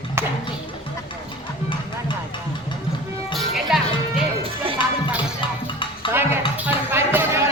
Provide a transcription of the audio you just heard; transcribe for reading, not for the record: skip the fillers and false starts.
ஏண்டா, ஏய், ஏங்க, அவரை பாரு.